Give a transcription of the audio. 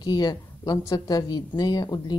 Такие ланцетовидные,